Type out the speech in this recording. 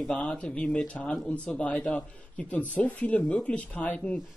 Derivate wie Methan und so weiter, gibt uns so viele Möglichkeiten.